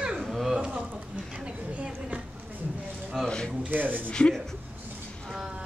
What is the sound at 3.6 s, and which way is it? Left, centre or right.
Speech, right.